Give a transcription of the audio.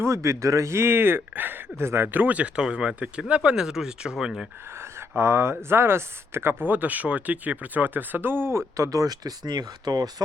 Любі, дорогі, не знаю, друзі, хто ви в мене такі, напевне, друзі, чого ні. А зараз така погода, що тільки працювати в саду, то дощ, то сніг, то